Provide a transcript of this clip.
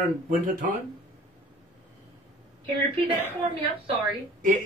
In winter time? Can you repeat that for me? I'm sorry.